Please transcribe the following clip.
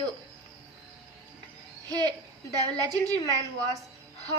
The legendary man was